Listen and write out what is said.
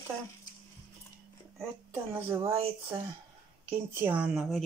Это называется кентиана.